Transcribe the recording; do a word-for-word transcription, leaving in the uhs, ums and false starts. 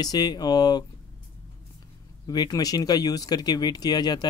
इसे weight machine का use करके वेट किया जाता है।